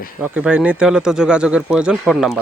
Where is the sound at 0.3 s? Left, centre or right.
Centre.